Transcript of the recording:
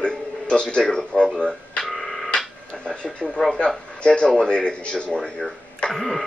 Must we take her to the prom tonight. I thought you two broke up. Can't tell Wendy anything she doesn't want to hear. Oh.